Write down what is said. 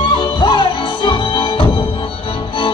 Гей, сюп!